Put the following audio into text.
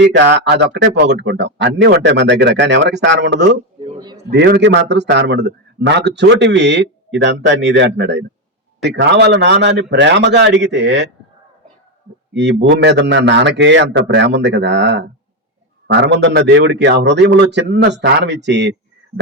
ఇక అదొక్కటే పోగొట్టుకుంటాం. అన్నీ ఉంటాయి మన దగ్గర, కానీ ఎవరికి స్థానం ఉండదు? దేవునికి మాత్రం స్థానం ఉండదు. నాకు చోటివి, ఇదంతా నీదే అంటున్నాడు ఆయన. ఇది కావాల నానాన్ని ప్రేమగా అడిగితే, ఈ భూమి మీద ఉన్న నాన్నకే అంత ప్రేమ ఉంది కదా, పరమందున్న దేవుడికి ఆ హృదయంలో చిన్న స్థానం ఇచ్చి.